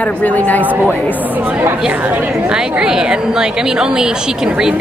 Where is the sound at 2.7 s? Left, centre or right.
Centre.